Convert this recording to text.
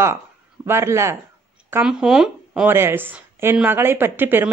வரல. Come home or else. என் மகளை பற்றி பெருமை.